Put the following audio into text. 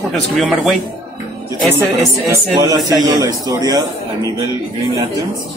Porque lo escribió Mark Waid. Ese es el ¿Cuál ha sido la historia a nivel Green Lanterns?